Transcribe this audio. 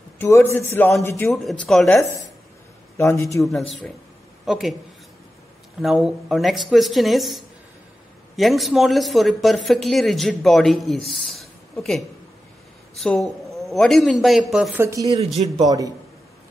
Towards its longitude, it's called as longitudinal strain. Okay. Now our next question is, Young's modulus for a perfectly rigid body is. Okay. So what do you mean by a perfectly rigid body?